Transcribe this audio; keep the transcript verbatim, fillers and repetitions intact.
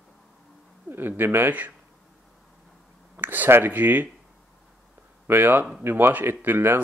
Demək, sərgi və ya nümayiş etdirilən.